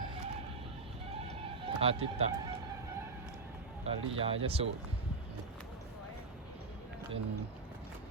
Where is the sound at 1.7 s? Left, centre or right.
Centre.